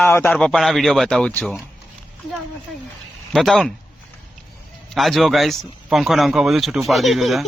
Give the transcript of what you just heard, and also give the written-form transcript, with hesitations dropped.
તાર પપ્પાના વિડીયો બતાવું જ છું. બતાવું ને? આ જો ગાઈસ, પંખો નંખો બધું છૂટું પાડી દીધું છે.